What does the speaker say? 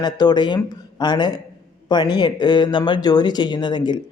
ത്തോടെയും ആണ് നമ്മൾ ജോലി ചെയ്യുന്നതെങ്കിൽ.